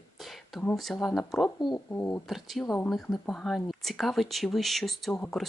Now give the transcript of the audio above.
Тому взяла на пробу, тортіла у них непогані. Цікаво, чи ви щось з цього.